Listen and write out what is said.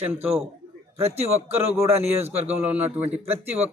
తో ప్రతి ఒక్కరూ కూడా నియోజకవర్గంలో ఉన్నటువంటి ప్రతి ఒక్క